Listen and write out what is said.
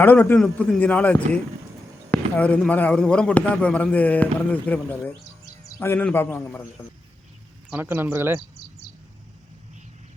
நடவு நட்டு 35 நாள் ஆச்சு. அவர் வந்து உரம் போட்டு தான் இப்போ மருந்து ஸ்ப்ரே பண்ணுறாரு. அது என்னென்னு பார்ப்போம். அங்கே மருந்து. வணக்கம் நண்பர்களே.